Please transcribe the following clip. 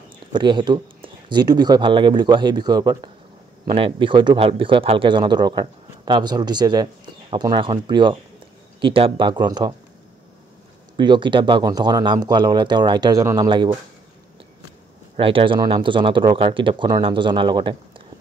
গতিকে সেইটো যিটো বিষয় ভাল লাগে বুলি কোৱা, সেই বিষয়ৰ ওপৰত মানে বিষয়টোৰ বিষয়ে ভালকৈ জনাটো দৰকাৰ। তাৰপিছত সুধিছে যে আপোনাৰ এখন প্ৰিয় কিতাপ বা গ্ৰন্থ। প্ৰিয় কিতাপ বা গ্ৰন্থখনৰ নাম কোৱাৰ লগে লগে তেওঁৰ ৰাইটাৰজনৰ নাম লাগিব। ৰাইটাৰজনৰ নামটো জনাটো দৰকাৰ কিতাপখনৰ নামটো জনাৰ লগতে।